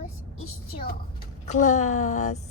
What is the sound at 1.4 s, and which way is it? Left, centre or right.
Speech, left.